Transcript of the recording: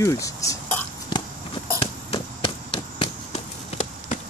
Huge.